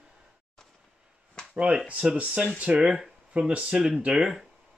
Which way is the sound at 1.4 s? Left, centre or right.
Left.